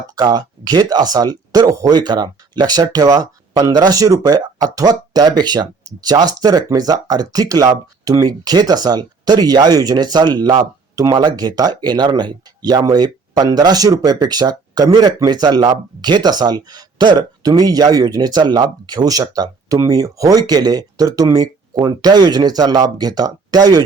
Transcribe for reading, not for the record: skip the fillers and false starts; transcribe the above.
का घेत असाल तर होय करा. लक्षात ठेवा, 1500 रुपये अथवा त्यापेक्षा जास्त रकमेचा आर्थिक लाभ तुम्ही घेत असाल तर या योजनेचा लाभ तुम्हाला घेता येणार नाही. यामुळे 1500 रुपयापेक्षा कमी रकमेचा लाभ घेत असाल तर तुम्ही या योजनेचा लाभ घेऊ शकता. तुम्ही होय केले तर तुम्ही कोणत्या योजनेचा लाभ घेता त्या.